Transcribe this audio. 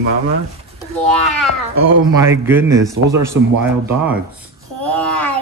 Mama? Yeah. Oh my goodness, those are some wild dogs. Yeah.